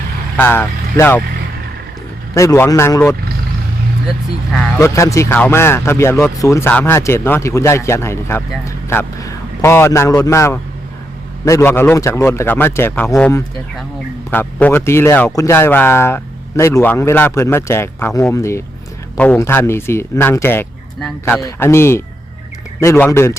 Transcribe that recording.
แล้ว ในหลวงนั่งรถ รถสีขาว รถคันสีขาวมาทะเบียนรถ 0357 เนาะที่คุณยายเขียนให้นะครับ จ้ะ ครับพอนางรถมา ในหลวงก็ลงจากรถแล้วก็มาแจกผ้าห่ม แจกผ้าห่ม ครับปกติแล้วคุณยายว่าในหลวงเวลาเพิ่นมาแจกผ้าห่มนี่ พระองค์ท่านนี่สินั่งแจก นั่ง ครับ แจก อันนี้ ในหลวงเดิน